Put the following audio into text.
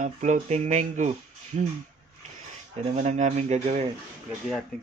Floating mango. Yan naman ang aming gagawin. Gagawin natin.